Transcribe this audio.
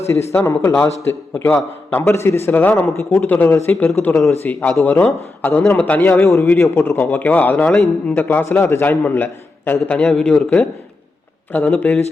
Series தான் நமக்கு last. ஓகேவா? நம்பர் சீரிஸில் தான் நமக்கு கூட்டு தொடர் வரிசை, பெருக்கு தொடர் வரிசை அது வரும். அது வந்து நம்ம தனியாகவே ஒரு வீடியோ போட்டிருக்கோம். ஓகேவா? அதனால் இந்த கிளாஸில் அதை ஜாயின் பண்ணல, அதுக்கு தனியாக வீடியோ இருக்குது. அது வந்து பிளேலிஸ்ட்.